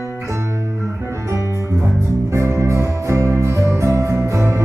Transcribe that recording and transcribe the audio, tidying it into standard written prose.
(no speech)